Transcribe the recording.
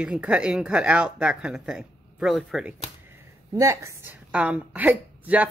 You can cut in, cut out, that kind of thing. Really pretty. Next, I